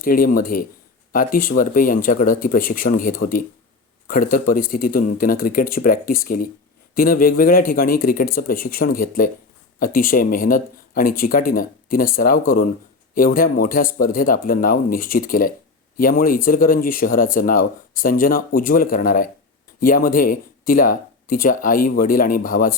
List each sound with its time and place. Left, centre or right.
0.0 s speech: left